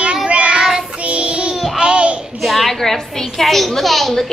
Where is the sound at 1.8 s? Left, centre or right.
Right.